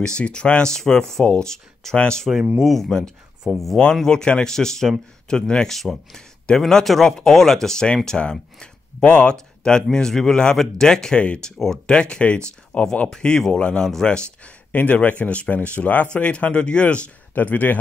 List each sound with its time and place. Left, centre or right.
0.0 s speech: centre
2.6 s speech: centre
3.9 s speech: centre
11.1 s speech: left
11.5 s speech: centre; by 13.1 s left
13.1 s speech: centre
14.7 s speech: left
17.3 s speech: left